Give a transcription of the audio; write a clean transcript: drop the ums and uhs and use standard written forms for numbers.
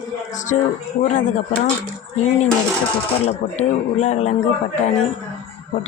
First ஊறினதுக்கப்புறம் evening எடுத்து குக்கரில் போட்டு உருளைக்கிழங்கு, பட்டாணி போட்டு.